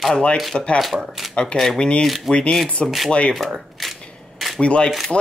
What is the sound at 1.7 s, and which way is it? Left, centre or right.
Speech, left.